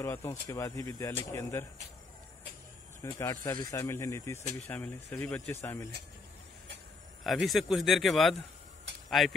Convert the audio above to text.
करवाता हूँ, उसके बाद ही विद्यालय के अंदर। इसमें गार्ड साहब भी शामिल हैं, नीतीश सर भी शामिल हैं, सभी बच्चे शामिल हैं। अभी से कुछ देर के बाद।